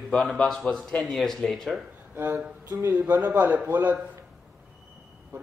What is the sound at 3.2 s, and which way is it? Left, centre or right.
Speech, right.